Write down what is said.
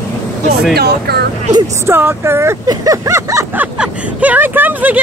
Stalker. Stalker. Here it comes again.